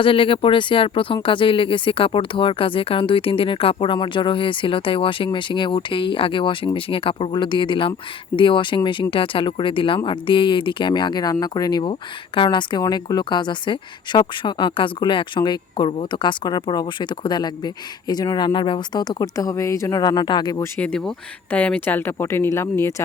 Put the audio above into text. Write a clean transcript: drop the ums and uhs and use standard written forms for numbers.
কাজে লেগে পড়েছি আর প্রথম কাজেই লেগেছি কাপড় ধোয়ার কাজে, কারণ 2-3 দিনের কাপড় আমার জড়ো হয়েছিল। তাই ওয়াশিং মেশিনে উঠেই আগে ওয়াশিং মেশিনে কাপড়গুলো দিয়ে দিলাম, দিয়ে ওয়াশিং মেশিনটা চালু করে দিলাম। আর দিয়েই এইদিকে আমি আগে রান্না করে নিব, কারণ আজকে অনেকগুলো কাজ আছে, সব কাজগুলো একসঙ্গেই করব। তো কাজ করার পর অবশ্যই তো ক্ষুধা লাগবে, এই জন্য রান্নার ব্যবস্থাও তো করতে হবে, এই জন্য রান্নাটা আগে বসিয়ে দিব। তাই আমি চালটা পটে নিলাম, নিয়ে।